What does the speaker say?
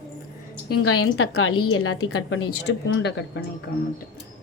வெங்காயம், தக்காளி எல்லாத்தையும் கட் பண்ணி வச்சுட்டு பூண்டை கட் பண்ணிக்காமட்டு.